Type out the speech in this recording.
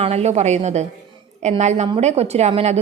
ആണല്ലോ പറയുന്നത്. എന്നാൽ നമ്മുടെ കൊച്ചുരാമൻ അത്